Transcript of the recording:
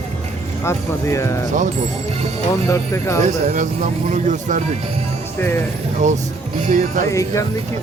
Atmadı ya. Sağlık olsun. 14'te kaldı. Neyse, en azından bunu gösterdik. İşte Olsun. Bize yeter. Ay, ekrandaki.